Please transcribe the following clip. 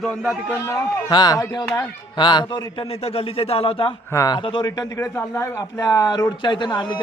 दोनदा तिकडनं पाय ठेवलाय. आता तो रिटर्न इथं गल्लीच्या इथं आला होता. आता तो रिटर्न तिकडे चाललाय आपल्या रोडच्या इथे नालीच्या.